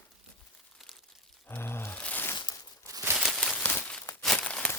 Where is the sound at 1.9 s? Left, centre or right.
Left.